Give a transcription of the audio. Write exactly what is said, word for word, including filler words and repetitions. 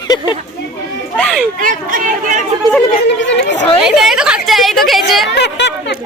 এই তো এই তো খাচ্ছে, এই তো খেয়েছে।